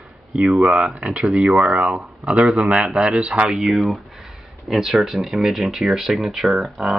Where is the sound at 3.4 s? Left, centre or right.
Centre.